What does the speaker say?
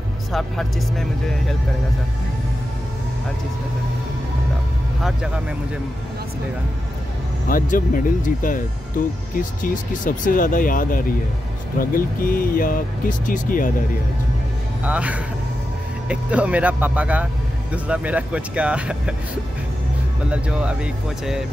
सब हर चीज़ में मुझे हेल्प करेगा सर, हर चीज़ में सर, मतलब हर जगह में मुझे देगा। आज जब मेडल जीता है तो किस चीज़ की सबसे ज़्यादा याद आ रही है, स्ट्रगल की या किस चीज़ की याद आ रही है आज? एक तो मेरा पापा का, दूसरा मेरा कोच का, मतलब जो अभी कोच है।